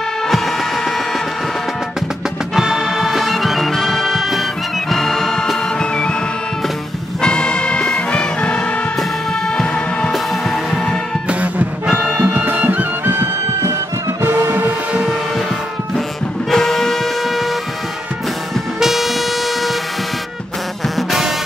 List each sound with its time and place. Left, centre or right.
2.5 s music: centre
7.2 s music: centre
10.1 s music: centre
11.2 s music: right
12.4 s music: right
16.4 s music: centre
18.8 s vehicle: centre